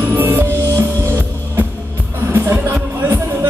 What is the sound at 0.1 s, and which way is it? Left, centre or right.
Music, right.